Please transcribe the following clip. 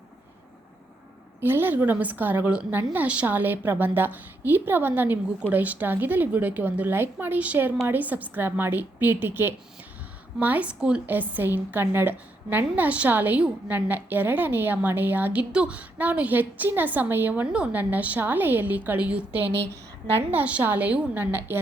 ಎಲ್ಲರಿಗೂ ನಮಸ್ಕಾರಗಳು. ನನ್ನ ಶಾಲೆ ಪ್ರಬಂಧ. ಈ ಪ್ರಬಂಧ ನಿಮಗೂ ಕೂಡ ಇಷ್ಟ ಆಗಿದ್ದಲ್ಲಿ ವಿಡಿಯೋಕ್ಕೆ ಒಂದು ಲೈಕ್ ಮಾಡಿ, ಶೇರ್ ಮಾಡಿ, ಸಬ್ಸ್ಕ್ರೈಬ್ ಮಾಡಿ. ಪೀಠಿಕೆ. My school essay in Kannada. ನನ್ನ ಶಾಲೆಯು ನನ್ನ ಎರಡನೆಯ ಮನೆಯಾಗಿದ್ದು, ನಾನು ಹೆಚ್ಚಿನ ಸಮಯವನ್ನು ನನ್ನ ಶಾಲೆಯಲ್ಲಿ ಕಳೆಯುತ್ತೇನೆ. ನನ್ನ ಶಾಲೆಯು ನನ್ನ.